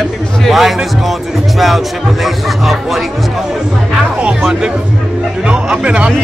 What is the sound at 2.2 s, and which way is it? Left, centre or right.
Speech, centre.